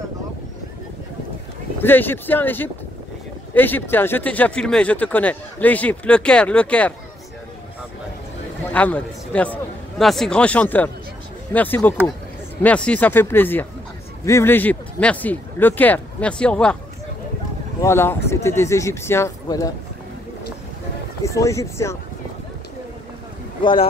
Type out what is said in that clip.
Vous êtes égyptien, l'Égypte? Égyptien, je t'ai déjà filmé, je te connais. L'Égypte, le Caire, le Caire. Ahmed, merci. Merci, grand chanteur. Merci beaucoup. Merci, ça fait plaisir. Vive l'Égypte. Merci. Le Caire. Merci, au revoir. Voilà, c'était des Égyptiens. Voilà. Ils sont égyptiens. Voilà.